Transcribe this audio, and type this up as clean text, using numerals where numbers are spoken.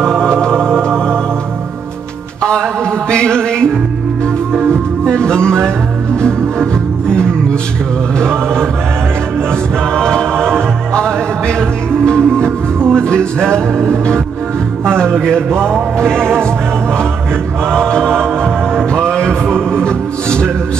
I believe in the man in the sky. I believe with his help I'll get by. My footsteps.